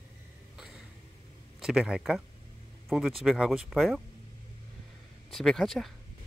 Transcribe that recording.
집에 갈까? 봉두 집에 가고 싶어요? 집에 가자.